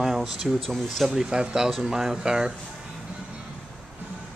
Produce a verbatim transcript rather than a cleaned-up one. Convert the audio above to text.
Miles too. It's only seventy-five thousand mile car.